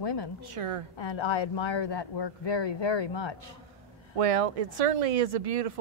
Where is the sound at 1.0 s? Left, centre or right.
Left.